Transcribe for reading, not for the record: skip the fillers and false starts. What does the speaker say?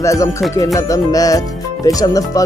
As I'm cooking up the meth. Bitch, I'm the fuck.